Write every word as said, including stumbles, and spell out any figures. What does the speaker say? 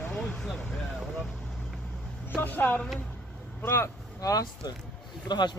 Şuşa şəhərinin bura harasıdır? İcra hakimiyyəti.